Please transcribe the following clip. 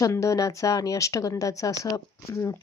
चंदनाचा आणि अष्टगंधाचा असं.